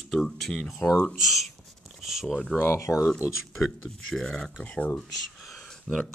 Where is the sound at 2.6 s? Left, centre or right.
Left.